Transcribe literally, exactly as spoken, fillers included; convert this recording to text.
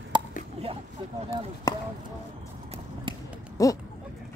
Yeah, so go down to challenge. Mm.